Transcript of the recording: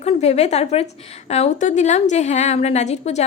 ভেবে তারপরে উত্তর দিলাম যে হ্যাঁ, আমরা নাজিরপুর।